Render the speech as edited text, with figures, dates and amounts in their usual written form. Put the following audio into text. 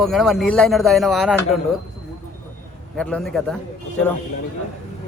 వాడు నీళ్ళు అయినాడు తాగిన వాన అంటుండు. అట్లా ఉంది కదా. చలో.